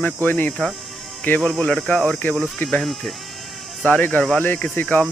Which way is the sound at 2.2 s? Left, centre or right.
Left.